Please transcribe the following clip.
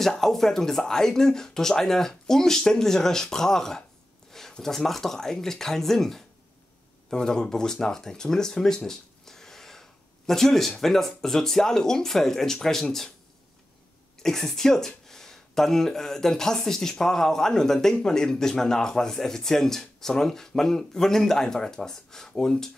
Aufwertung des eigenen durch eine umständlichere Sprache. Und das macht doch eigentlich keinen Sinn, wenn man darüber bewusst nachdenkt, zumindest für mich nicht. Natürlich, wenn das soziale Umfeld entsprechend existiert, dann passt sich die Sprache auch an und dann denkt man eben nicht mehr nach, was ist effizient, sondern man übernimmt einfach etwas. Und